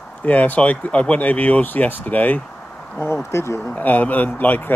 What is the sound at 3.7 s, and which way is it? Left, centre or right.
Speech, left.